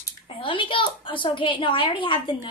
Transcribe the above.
All right, let me go. It's okay. No, I already have the